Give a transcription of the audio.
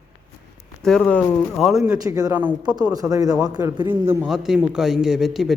தேர்தல் ஆளுங்கட்சிக்கு எதிரான 31% வாக்குகள் பிரிந்தும் அதிமுக இங்கே வெற்றி.